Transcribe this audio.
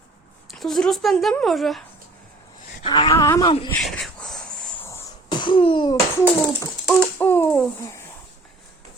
To z rozpędem może. A, mam. Pu, pu, u, u.